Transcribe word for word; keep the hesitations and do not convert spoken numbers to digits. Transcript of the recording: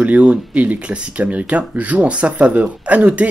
Leone et les classiques américains jouent en sa faveur. À noter.